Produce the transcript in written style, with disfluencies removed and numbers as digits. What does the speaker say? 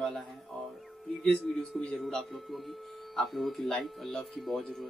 वाला है और प्रीवियस वीडियोस को भी ज़रूर आप लोगों की लाइक और लव की बहुत ज़रूरत।